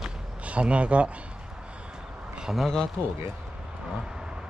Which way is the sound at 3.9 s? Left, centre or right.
Centre.